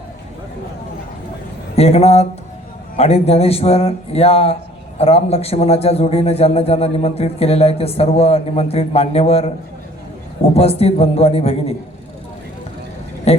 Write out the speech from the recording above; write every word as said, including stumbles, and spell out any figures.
एकनाथ आणि ज्ञानेश्वर या राम लक्ष्मणाच्या जोडीनं ज्यांना ज्यांना निमंत्रित केलेलं आहे ते सर्व निमंत्रित मान्यवर, उपस्थित बंधू आणि भगिनी.